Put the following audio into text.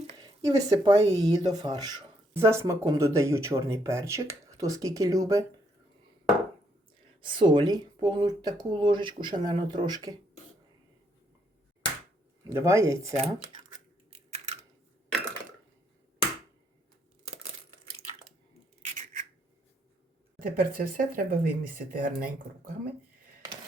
І висипаю її до фаршу. За смаком додаю чорний перчик, хто скільки любить. Солі повну таку ложечку, ще, мабуть, трошки. Два яйця. Тепер це все треба вимісити гарненько руками.